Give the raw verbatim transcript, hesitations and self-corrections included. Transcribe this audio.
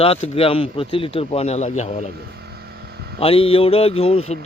सात ग्रॅम प्रति लिटर पाण्याला घ्यावा लागेल. आणि एवढं घेऊनसुद्धा.